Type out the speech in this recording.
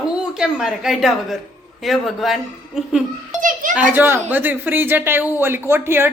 હું કેમ મારે કાઢ્યા વગર? હે ભગવાન, આ જો બધું ફ્રીજ હટાવ્યું, ઓલી કોઠી.